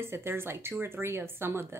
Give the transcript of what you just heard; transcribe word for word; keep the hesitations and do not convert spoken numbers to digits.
That there's like two or three of some of the